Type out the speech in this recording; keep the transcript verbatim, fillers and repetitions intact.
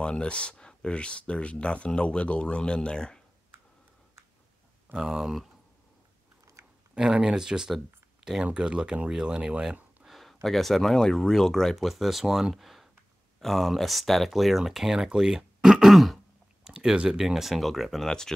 On this, there's there's nothing, no wiggle room in there. Um, and I mean, it's just a damn good looking reel anyway. Like I said, my only real gripe with this one, um, aesthetically or mechanically, is it being a single grip, and that's just